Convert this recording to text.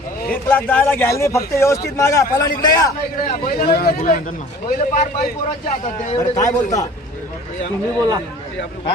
1 लाख जायला घ्यायला नाही, फक्त व्यवस्थित मागा. पला इकडे या. बैल पार बाई पोरांच्या हातात द्या. बरं, काय बोलता? तुम्ही बोला.